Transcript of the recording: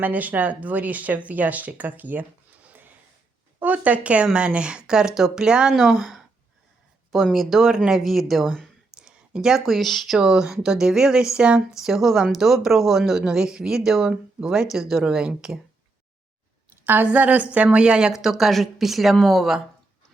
У мене ж на дворі ще в ящиках є. Отаке в мене картопляно помідорне відео. Дякую, що додивилися. Всього вам доброго, нових відео. Бувайте здоровенькі. А зараз це моя, як то кажуть, післямова.